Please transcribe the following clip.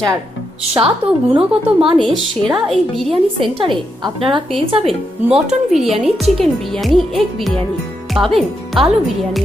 স্বাদ ও গুণগত মানে সেরা এই বিরিয়ানি সেন্টারে আপনারা পেয়ে যাবেন mutton biryani, chicken biryani, egg biryani, পাবেন আলু বিরিয়ানি।